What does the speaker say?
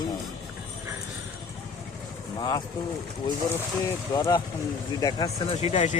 মাছ তো ওই বরফে ধরা যে দেখাচ্ছে না সেটা এসে।